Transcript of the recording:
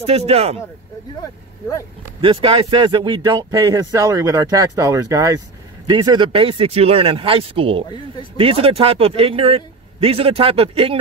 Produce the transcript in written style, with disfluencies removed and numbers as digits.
As dumb. You know what? You're right. This guy says that we don't pay his salary with our tax dollars, guys. These are the basics you learn in high school. Are you in Facebook These are the type of ignorant. These are the type of ignorant.